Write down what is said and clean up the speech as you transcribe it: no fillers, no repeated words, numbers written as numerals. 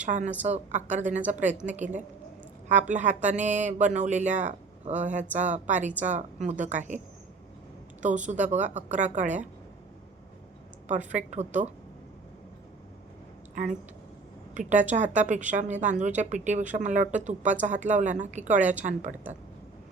छान असं आकार देण्याचा प्रयत्न केला आहे. हा आपल्या हाताने बनवलेल्या ह्याचा पारीचा मोदक आहे. तो सुद्धा बघा 11 कळ्या परफेक्ट होतो. आणि पिठाच्या हातापेक्षा म्हणजे तांदूळच्या पिठेपेक्षा मला वाटतं तुपाचा हात लावला ना की कळ्या छान पडतात.